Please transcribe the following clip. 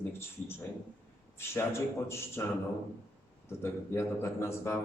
Ćwiczeń, w siadzie pod ścianą, ja to tak nazwałem.